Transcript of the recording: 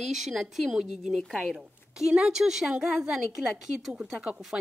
Ishi na timu jijini Cairo. Kinachoshangaza ni kila kitu kutaka kufanya.